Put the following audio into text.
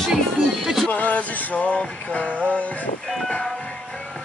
It's all because.